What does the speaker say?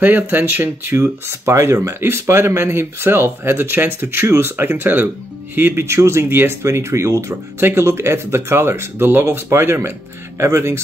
Pay attention to Spider-Man. If Spider-Man himself had the chance to choose, I can tell you, he'd be choosing the S23 Ultra. Take a look at the colors, the logo of Spider-Man. Everything.